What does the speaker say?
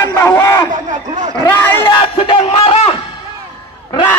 Bahwa rakyat sedang marah.